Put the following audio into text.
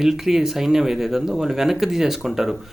Military సైన్యం ఏదైతే ఉందో వాళ్ళు వెనక్కి తీసేసుకుంటారు.